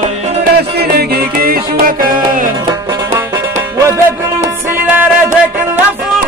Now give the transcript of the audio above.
وراسي cash وكان. وباب نسيلا ذاك.